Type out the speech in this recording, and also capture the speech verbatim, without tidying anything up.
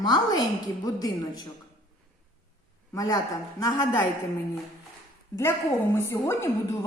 Маленький будиночок. Малята, нагадайте мені, для кого ми сьогодні будували?